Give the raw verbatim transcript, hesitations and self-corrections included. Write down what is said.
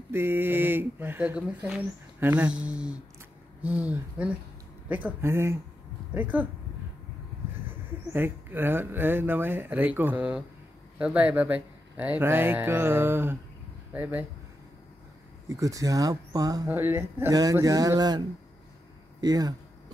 Ting. Mata gemesnya mana? Mana? Hmm, mana? Reko. Mana? Reko. Eh, eh, namanya Reko. Bye bye, bye bye. Bye bye. Reko. Bye bye. Ikut siapa? Oh, lihat. Jalan-jalan. Iya.